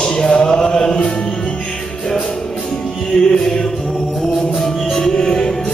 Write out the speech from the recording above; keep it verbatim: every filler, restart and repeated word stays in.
想你，夜不眠。